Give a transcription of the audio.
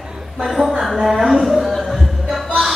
มันห้องอาบน้ำ จะบ้า